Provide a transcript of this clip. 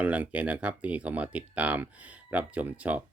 ำลังใจนะครับที่เข้ามาติดตามรับชมชอบ